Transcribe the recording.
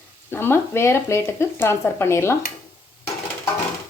நம்ம வேறு பிளேட்டுக்கு ட்ரான்ஸ்ஃபர் பண்ணிடலாம்.